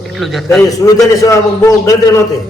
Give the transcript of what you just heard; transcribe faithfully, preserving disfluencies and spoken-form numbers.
એટલું જ. કઈ સુવિધાની સેવામાં બહુ ગણતરી નહોતી.